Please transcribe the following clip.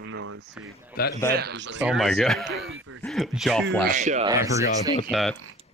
No, let's see. That. Oh my god. Jaw flap. I forgot about that.